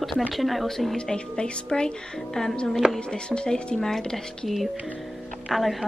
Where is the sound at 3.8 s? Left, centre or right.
Centre.